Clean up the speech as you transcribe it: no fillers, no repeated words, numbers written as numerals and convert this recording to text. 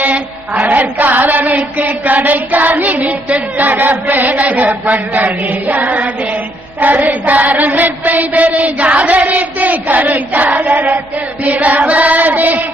அடற்காலனுக்கு கடைக்கால் இடித்து தகப்பேடகப்பட்டடியாதே. கருத்தாரமெப்பை பெரு காதரித்து கருத்தாகரத்தில் பிறவாதே.